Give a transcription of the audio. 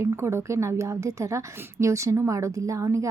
ಕೊಡೋಕೆ ನಾವು ಯಾವುದೇ ಥರ ಯೋಚನೆನೂ ಮಾಡೋದಿಲ್ಲ. ಅವನಿಗೆ.